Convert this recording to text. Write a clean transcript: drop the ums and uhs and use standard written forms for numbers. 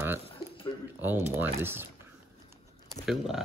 Right. Oh my, this is... Feel that.